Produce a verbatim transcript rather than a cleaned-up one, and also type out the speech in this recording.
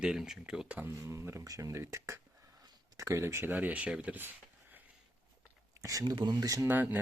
Değilim çünkü utanırım şimdi bir tık. Bir tık öyle bir şeyler yaşayabiliriz. Şimdi bunun dışında.